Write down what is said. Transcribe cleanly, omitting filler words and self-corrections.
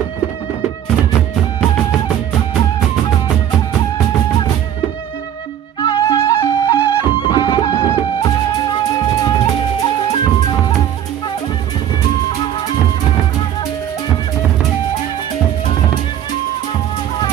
(no speech)